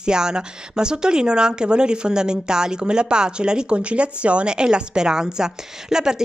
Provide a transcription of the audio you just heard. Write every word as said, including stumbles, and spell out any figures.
Ma sottolineano anche valori fondamentali come la pace, la riconciliazione e la speranza. La partecipazione